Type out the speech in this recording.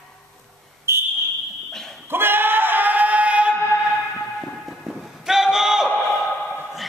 Kom igjen! Tempo!